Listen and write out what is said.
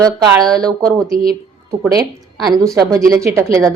काळं लवकर होती ही तुकडे आणि दुसऱ्या भजीला चिटकले जातात.